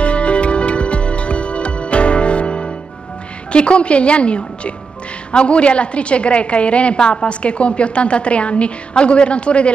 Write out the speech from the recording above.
Chi compie gli anni oggi? Auguri all'attrice greca Irene Papas che compie 83 anni, al governatore della